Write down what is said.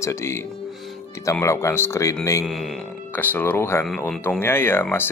Jadi kita melakukan screening keseluruhan, untungnya ya masih.